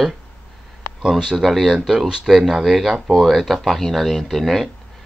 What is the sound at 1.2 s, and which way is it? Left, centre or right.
Speech, centre.